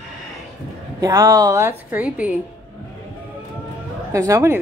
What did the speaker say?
Yeah, that's creepy. There's nobody